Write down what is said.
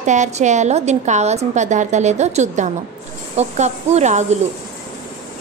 తయారు చేయాలో, దీనికి కావాల్సిన పదార్థాలు ఏదో చూద్దాము. ఒక కప్పు రాగులు.